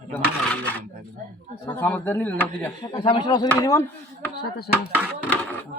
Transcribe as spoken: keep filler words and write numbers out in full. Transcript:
সামজ নিল না দিটা সামজ রসুন জীবন। সাতাশ।